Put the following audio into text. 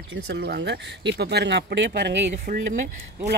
சொல்லுவாங்க. இப்போ பாருங்கள், அப்படியே பாருங்கள், இது ஃபுல்லுமே இவ்வளோ.